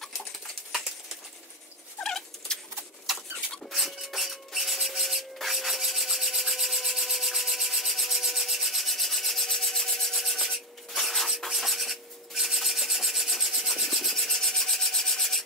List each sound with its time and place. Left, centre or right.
2.0 s bird: centre
3.1 s rodents: centre
3.7 s rub: centre